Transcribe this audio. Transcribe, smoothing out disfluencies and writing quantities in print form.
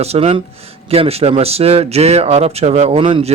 Genişlemesi. C. Arapça ve onun